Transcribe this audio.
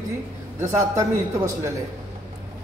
जसं आत्ता मी इथं बसलेलो आहे.